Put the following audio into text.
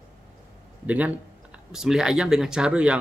Dengan sembelih ayam dengan cara yang